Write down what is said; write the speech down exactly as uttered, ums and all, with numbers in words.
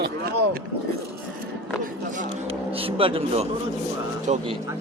신발 좀 줘. 저기.